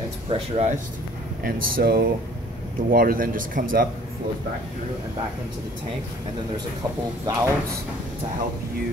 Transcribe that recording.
It's pressurized, and so the water then just comes up, flows back through and back into the tank, and then there's a couple valves to help you.